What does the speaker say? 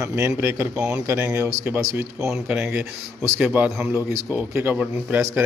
Main breaker को on करेंगे, उसके बाद स्विच को ऑन करेंगे, उसके बाद हम लोग इसको ओके का बटन प्रेस करेंगे।